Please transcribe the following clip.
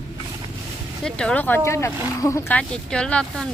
Thế chỗ nó có chứ là cũng cá chỉ cho lo tuần.